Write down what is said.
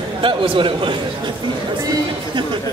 That was what it was.